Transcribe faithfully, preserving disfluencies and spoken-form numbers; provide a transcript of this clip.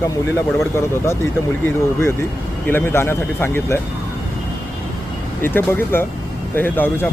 एका मुलीला बडबड करत होता. ती इथं मुलगी इथं उभी होती, तिला मी जाण्यासाठी सांगितलं आहे. इथे बघितलं तर हे दारूच्या.